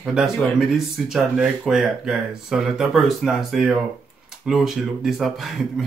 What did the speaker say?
But that's why me this switch on the quiet, guys. So let the person I say, yo, Lucci look disappointment.